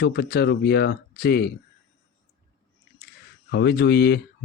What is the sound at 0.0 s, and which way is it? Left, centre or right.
A man's voice, left.